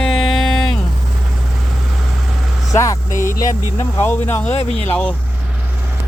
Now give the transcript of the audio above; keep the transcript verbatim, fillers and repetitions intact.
ง ซากในเล่นดินน้ำเขาพี่น้องเอ้ยพี่เรา